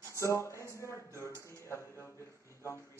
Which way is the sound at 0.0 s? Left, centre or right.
Left.